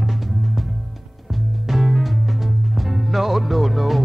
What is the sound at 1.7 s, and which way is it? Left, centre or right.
Music, centre.